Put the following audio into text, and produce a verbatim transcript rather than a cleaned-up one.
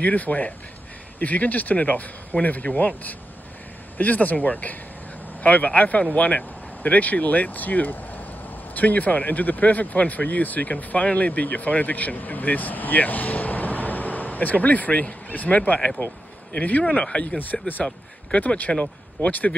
Beautiful app if you can just turn it off whenever you want. It just doesn't work. However, I found one app that actually lets you turn your phone into the perfect phone for you so you can finally beat your phone addiction this year. It's completely free, it's made by Apple, and if you want to know how you can set this up, go to my channel, watch the video.